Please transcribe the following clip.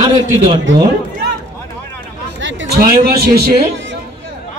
আরো একটি dot ball. 6 over শেষে।